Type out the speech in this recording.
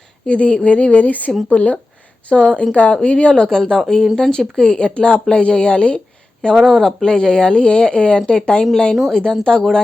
ఇది very very simple. So ఇంకా వీడియోలోకి వెళ్దాం. ఈ ఇంటర్న్షిప్కి ఎట్లా అప్లై చేయాలి, ఎవరెవరు అప్లై చేయాలి, ఏ అంటే టైం లైను ఇదంతా కూడా.